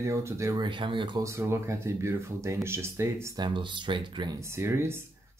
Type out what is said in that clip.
Today we're having a closer look at a beautiful Danish estate Stembel Straight Grain series.